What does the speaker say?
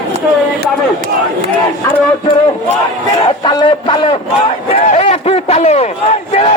আরো জোরে, তালে তালে, এই একই তালে।